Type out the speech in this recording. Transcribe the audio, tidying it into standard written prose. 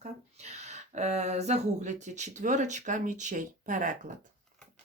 Загуглите "четверочка мечей". Переклад.